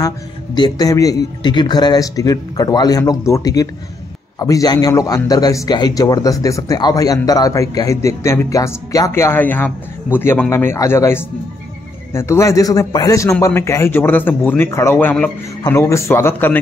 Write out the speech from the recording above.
देखते हैं अभी टिकट घर है गाइस, टिकट कटवा लिए हम लोग, 2 टिकट। अभी जाएंगे हम लोग अंदर गाइस, क्या ही जबरदस्त देख सकते हैं। आओ भाई अंदर आओ भाई, क्या ही देखते हैं अभी क्या क्या क्या है यहाँ भूतिया बंगला में। आ जाओ गाइस। तो गाइस देख सकते हैं पहले नंबर में क्या ही जबरदस्त भूतनी खड़ा हुआ है हम लोगों के स्वागत करने।